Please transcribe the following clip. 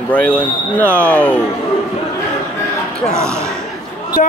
Braylon. No. God.